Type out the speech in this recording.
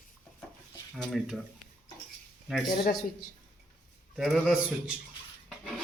Ammeter. Next. ತೆರೆದ switch. ತೆರೆದ switch.